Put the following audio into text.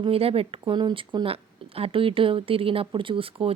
మీద పెట్టుకొని ఉంచుకున్నా, అటు ఇటు తిరిగినప్పుడు చూసుకోవచ్చు.